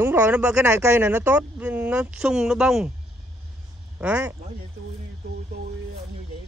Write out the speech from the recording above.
Đúng rồi, nó cái này cây này nó tốt, nó sung, nó bông. Đấy. Bởi vậy tôi như vậy.